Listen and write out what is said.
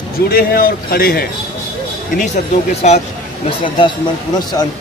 जुड़े हैं और खड़े हैं। इन्हीं शब्दों के साथ मैं श्रद्धा सुमन पुनः।